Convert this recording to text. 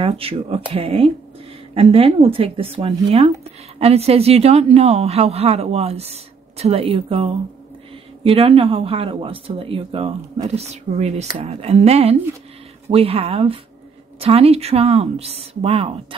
You, okay. And then we'll take this one here, and it says, you don't know how hard it was to let you go. You don't know how hard it was to let you go. That is really sad. And then we have Tiny Triumphs. Wow.